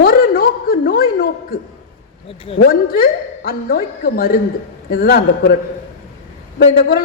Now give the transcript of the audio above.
ஒரு நோக்கு நோய் நோக்கு, ஒன்று அந்நோய்க்கு மருந்து. இதுதான் அந்த குறள். இப்போ இந்த குறள்.